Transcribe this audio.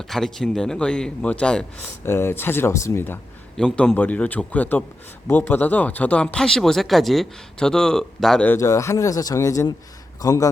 가리킨 데는 거의 뭐 차질 없습니다. 용돈벌이를 좋고요. 또 무엇보다도 저도 한 85세까지 저도 하늘에서 정해진 건강.